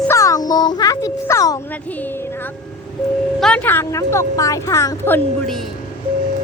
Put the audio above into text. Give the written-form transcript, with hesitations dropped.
2 โมง 52 นาทีนะครับ ต้นทางน้ำตกปลายทางธนบุรี